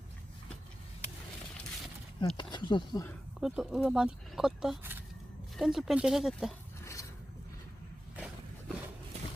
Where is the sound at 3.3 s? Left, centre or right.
Centre.